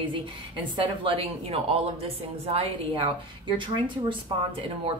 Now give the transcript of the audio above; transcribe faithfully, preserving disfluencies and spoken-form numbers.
Instead of letting, you know, all of this anxiety out, you're trying to respond in a more